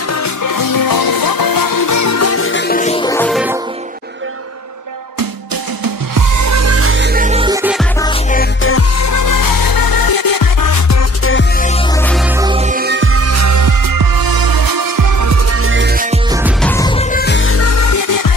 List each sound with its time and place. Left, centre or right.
0.1 s music: left; by 3.5 s centre
6.1 s music: right; by 7.8 s centre
8.0 s music: centre
8.6 s music: left; by 12.0 s centre
12.4 s music: centre
16.3 s music: centre
16.7 s music: centre; by 18.3 s left